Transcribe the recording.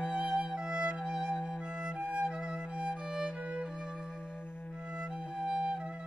(no speech)